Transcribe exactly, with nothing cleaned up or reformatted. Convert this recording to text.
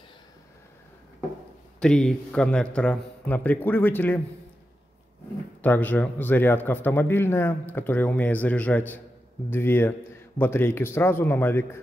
Три коннектора на прикуриватели. Также зарядка автомобильная, которая умеет заряжать две батарейки сразу на Mavic.